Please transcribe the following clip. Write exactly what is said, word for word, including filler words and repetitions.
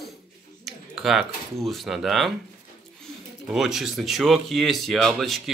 Как вкусно, да? Вот чесночок есть, яблочки.